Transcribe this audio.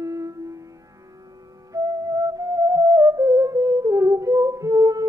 (no speech)